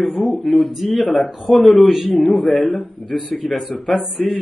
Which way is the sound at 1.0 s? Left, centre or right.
Left.